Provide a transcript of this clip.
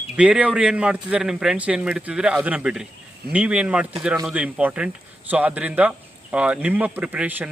ಬೇರೆಯವ್ರು ಏನು ಮಾಡ್ತಿದ್ದಾರೆ, ನಿಮ್ಮ ಫ್ರೆಂಡ್ಸ್ ಏನು ಮಾಡ್ತಿದ್ದಾರೆ, ಅದನ್ನ ಬಿಡ್ರಿ. ನೀವೇನು ಮಾಡ್ತಿದ್ದೀರ ಅನ್ನೋದು ಇಂಪಾರ್ಟೆಂಟ್. ಸೊ ಆದ್ರಿಂದ ನಿಮ್ಮ ಪ್ರಿಪ್ರೇಷನ್.